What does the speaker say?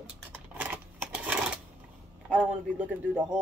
I don't want to be looking through the whole